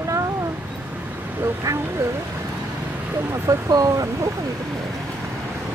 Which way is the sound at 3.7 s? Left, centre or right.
Right.